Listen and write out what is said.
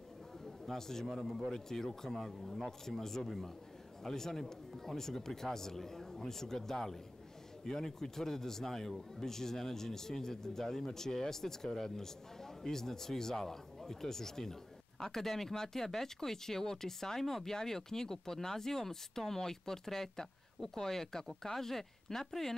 Nasleđe moramo boriti i rukama, noktima, zubima, ali oni su ga prikazali, oni su ga dali. I oni koji tvrde da znaju, bit će iznenađeni svim detaljima čija je estetska vrednost iznad svih zala. I to je suština. Akademik Matija Bećković je uoči sajma objavio knjigu pod nazivom 100 mojih portreta, u kojoj je, kako kaže, napravio